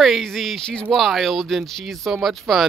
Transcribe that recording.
Crazy, she's wild, and she's so much fun.